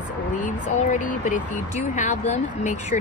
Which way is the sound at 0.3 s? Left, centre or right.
Left.